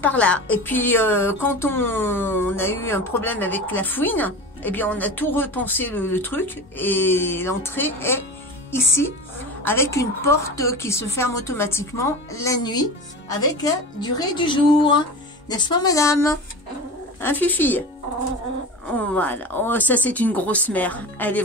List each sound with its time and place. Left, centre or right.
0.0 s speech: centre
9.7 s speech: centre
18.9 s speech: centre